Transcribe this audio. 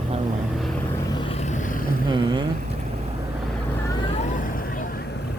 ทางมา อือหือ